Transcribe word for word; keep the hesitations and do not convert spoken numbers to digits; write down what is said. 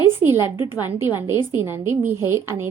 ఈ laddu twenty one days తినండి, మీ hair అనేది.